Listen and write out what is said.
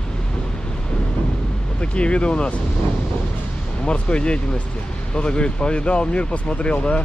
Вот такие виды у нас в морской деятельности. Кто-то говорит, повидал, мир посмотрел, да?